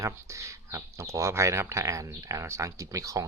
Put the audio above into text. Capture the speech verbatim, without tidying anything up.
ครับครับต้องขออภัยนะครับ ถ้าอ่านอ่านภาษาอังกฤษไม่คล่อง